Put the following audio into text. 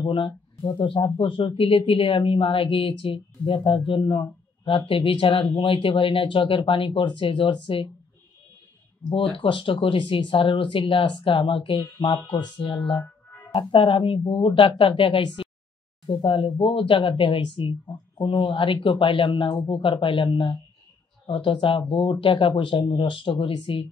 না। গত 7 বছর তিলে তিলে আমি মারা গিয়েছি ব্যথার জন্য। রাতে বিছানায় ঘুমাইতে পারি না, চোখের পানি পড়ছে, ঝরছে, বহুত কষ্ট করেছি। স্যারের ওসিল্লা আজকে আমাকে মাফ করছে আল্লাহ। ডাক্তার আমি বহুত ডাক্তার দেখাইছি, তাহলে বহুত জায়গা দেখাইছি, কোনো আরোগ্য পাইলাম না, উপকার পাইলাম না। অথচ বহুত টাকা পয়সা আমি নষ্ট করেছি।